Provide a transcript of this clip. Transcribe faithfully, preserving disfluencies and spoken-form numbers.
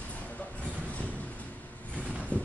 Okay po.